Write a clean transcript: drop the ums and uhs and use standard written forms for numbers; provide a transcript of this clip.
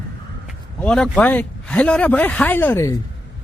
અરે ભાઈ, હાલો રે ભાઈ, હાલો રે.